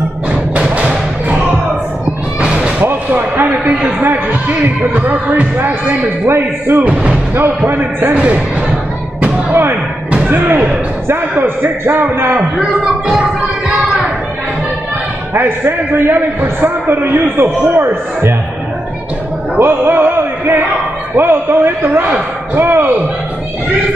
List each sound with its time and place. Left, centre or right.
0.3 s music: centre
2.0 s a sound: centre
2.8 s a sound: right
6.2 s a man's voice: right
6.8 s speech: centre
7.3 s a man's voice: right
10.1 s slam: right
11.1 s a man's voice: right
15.3 s a man's voice: right
19.6 s music: right
21.2 s a man's voice: right